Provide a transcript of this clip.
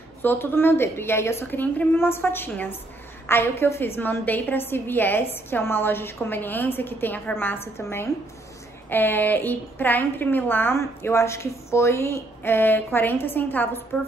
Zoou tudo meu dedo. E aí eu só queria imprimir umas fotinhas. Aí o que eu fiz? Mandei pra CVS, que é uma loja de conveniência, que tem a farmácia também. E pra imprimir lá, eu acho que foi 40 centavos por